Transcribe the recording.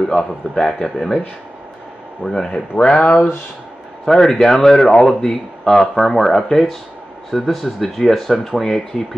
Off of the backup image. We're going to hit browse. So I already downloaded all of the firmware updates. So this is the GS728TP